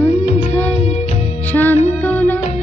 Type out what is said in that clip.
সান্ত্বনা।